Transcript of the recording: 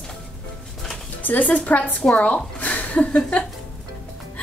So this is Pretz Squirrel.